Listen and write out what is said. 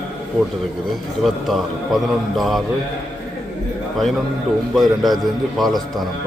போட்டிருக்குது. 26 11 6 11/9/2005 பாலஸ்தானம்.